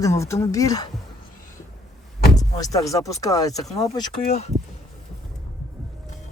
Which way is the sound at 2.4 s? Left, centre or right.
Centre.